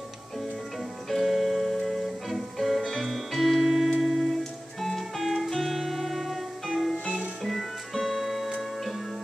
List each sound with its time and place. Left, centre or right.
1.1 s music: centre